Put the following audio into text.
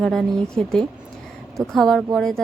নিয়ে খেতে। তো খাওয়ার পরে।